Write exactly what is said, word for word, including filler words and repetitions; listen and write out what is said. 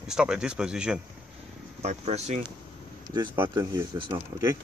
You stop at this position by pressing this button here just now, okay?